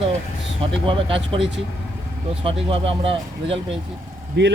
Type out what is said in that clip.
তো সঠিকভাবে কাজ করেছি, তো সঠিকভাবে আমরা রেজাল্ট পেয়েছি। বিএল।